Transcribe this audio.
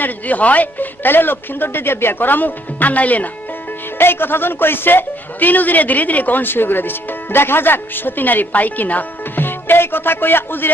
যদি হয় তাহলে লক্ষিন্দর দিয়ে বিয়া করামু, আর নাইলে না। এই কথা যখন কইছে, তিন উজিরে ধীরে ধীরে কোন সই করে দিছে, দেখা যাক সতী নারী পাই কিনা। এই কথা কইয়া উজিরে।